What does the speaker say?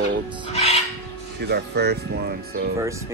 She's our first one, so. First.